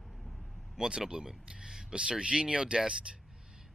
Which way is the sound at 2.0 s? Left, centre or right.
Right.